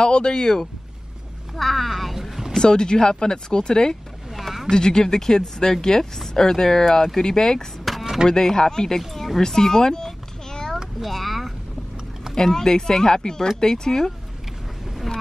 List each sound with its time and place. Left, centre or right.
0.0 s speech: left
1.6 s speech: centre
2.1 s boat: centre
2.6 s speech: left
4.4 s a sound: centre
4.6 s speech: left
7.2 s speech: left
7.9 s a sound: centre
8.3 s speech: left
9.1 s speech: centre
9.4 s speech: centre
10.0 s a sound: centre
11.0 s speech: centre
12.4 s speech: centre